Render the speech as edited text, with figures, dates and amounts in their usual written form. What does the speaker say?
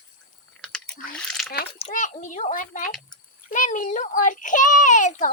แม่มีลูกออสไหม แม่มีลูกออสแค่สอง